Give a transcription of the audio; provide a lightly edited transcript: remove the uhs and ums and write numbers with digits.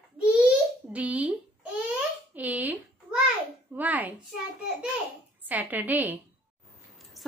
D D A A Y. Y. Saturday. Saturday. So